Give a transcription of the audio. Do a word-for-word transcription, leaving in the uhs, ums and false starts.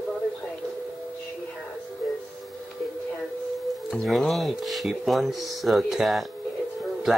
Is there any cheap ones? Uh, cat. Black.